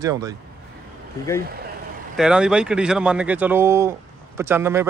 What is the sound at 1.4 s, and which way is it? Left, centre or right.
Speech, right.